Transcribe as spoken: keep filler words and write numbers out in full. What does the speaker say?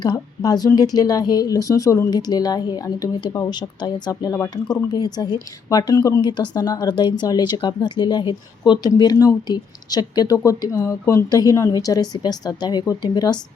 घा भाजून घेतलेलं आहे, लसूण सोलून घेतलेलं आहे आणि तुम्ही ते पाहू शकता. याचं आपल्याला वाटण करून घ्यायचं आहे. वाटण करून घेत असताना अर्धा इंच आल्याचे काप घातलेले आहेत. कोथिंबीर नव्हती, शक्यतो कोथ कोणतंही नॉनव्हेजच्या रेसिपी असतात त्यावेळी कोथिंबीर अस.